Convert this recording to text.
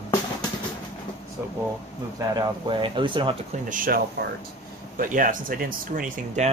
So we'll move that out of the way. At least I don't have to clean the shell part. But yeah, since I didn't screw anything down,